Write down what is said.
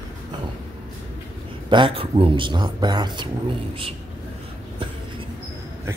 Oh. Back rooms, not bathrooms.